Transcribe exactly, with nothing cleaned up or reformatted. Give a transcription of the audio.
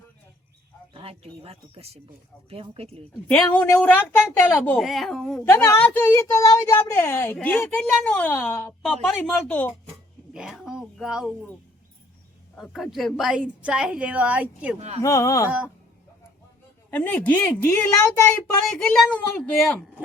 હા, તો ઈ વાતો કરશે બહુ. ભેહું કેટલી? ભેહું ને એવું રાખતા ને પેલા બહુ. ભેહું. તમે આ તો ઈ તો લાવી દો, આપણે ઘી કેટલાનું અ, પ- પળી મળતો? ભેહું ગાવું કચે બાઈ ચાય લેવા આવી. હા હા, એમને ઘી ઘી લાવતા એ પળી કેટલાનું મળતું એમ?